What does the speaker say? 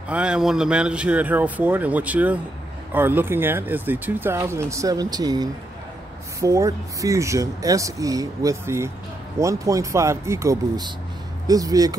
I am one of the managers here at Harold Ford, and what you are looking at is the 2017 Ford Fusion SE with the 1.5 EcoBoost. This vehicle